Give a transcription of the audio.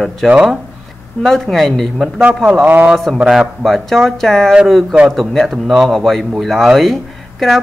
ចុះនៅថ្ងៃនេះមិនផ្ដល់ផលល្អសម្រាប់បើចរចាឬក៏ទំនាក់ទំនងអ្វីមួយឡើយក្រៅ។